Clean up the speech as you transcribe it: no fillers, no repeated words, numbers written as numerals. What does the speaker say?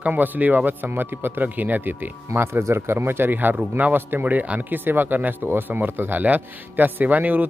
रक्कम वसुलीबाबत संमतीपत्र घेण्यात येते. मात्र जर कर्मचारी हा रुग्णावस्थेमुळे आणखी सेवा करण्यास तो असमर्थ झाल्यास त्या सेवानिवृत्त.